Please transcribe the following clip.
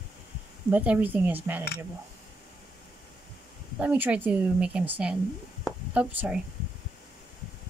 But everything is manageable. Let me try to make him stand. Oh, sorry.